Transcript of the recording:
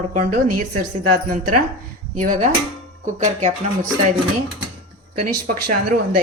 ನೋಡಿಕೊಂಡು ನೀರು ಸೇರಿಸಿದಾದ ನಂತರ ಇವಾಗ ಕುಕ್ಕರ್ ಕ್ಯಾಪ್ನ ಮುಚ್ತಾ ಇದ್ದೀನಿ. ಕನಿಷ್ಠ ಪಕ್ಷ ಅಂದರೂ ಒಂದು